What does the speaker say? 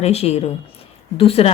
शेर. दुसरा.